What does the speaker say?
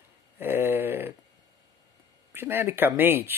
Genericamente,